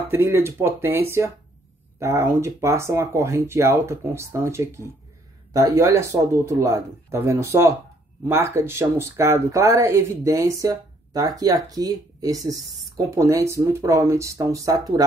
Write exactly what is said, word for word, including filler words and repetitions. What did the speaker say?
Trilha de potência, tá? Onde passa uma corrente alta constante aqui, tá? E olha só do outro lado, tá vendo só? Marca de chamuscado, clara evidência, tá? Que aqui esses componentes muito provavelmente estão saturados.